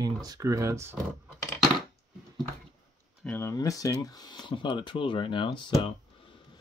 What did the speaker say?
Screw heads. And I'm missing a lot of tools right now, so.